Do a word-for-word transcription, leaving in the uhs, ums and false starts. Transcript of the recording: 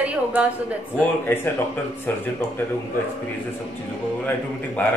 ही होगा, so that's वो ऐसा doctor, surgeon doctor है, उनको एक्सपीरियंस है सब चीजों को, वो ऑटोमेटिक बाहर।